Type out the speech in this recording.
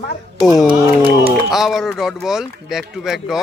ও, আবারও dot ball, back to back dot.